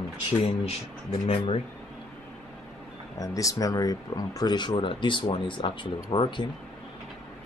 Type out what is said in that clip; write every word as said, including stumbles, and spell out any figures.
Change the memory, and this memory, I'm pretty sure that this one is actually working.